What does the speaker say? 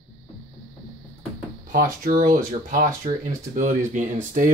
Postural is your posture, instability is being unstable.